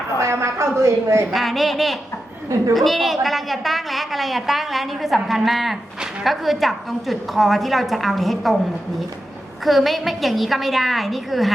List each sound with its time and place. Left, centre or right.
0.2 s a sound: right
1.3 s a woman's voice: centre
9.6 s a woman's voice: centre